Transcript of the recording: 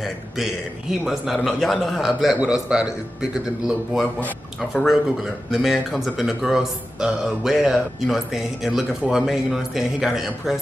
Bed. He must not have known. Y'all know how a black widow spider is bigger than the little boy one. I'm for real, Google it. The man comes up in the girl's web, you know what I'm saying, and looking for a man, you know what I'm saying? He gotta impress.